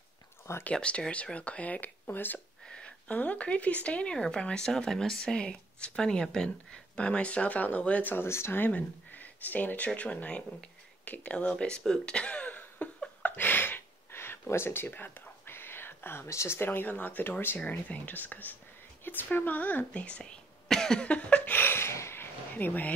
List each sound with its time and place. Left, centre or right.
0.7 s speech: centre
2.6 s speech: centre
21.5 s a sound: left